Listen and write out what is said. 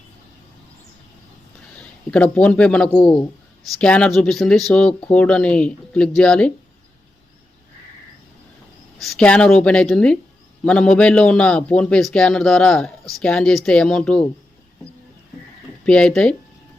ఇక్కడ ఫోన్పే మనకు స్కానర్ చూపిస్తుంది. సో కోడ్ అని క్లిక్ చేయాలి. స్కానర్ ఓపెన్ అవుతుంది. మన మొబైల్లో ఉన్న ఫోన్పే స్కానర్ ద్వారా స్కాన్ చేస్తే అమౌంట్ పే అవుతాయి.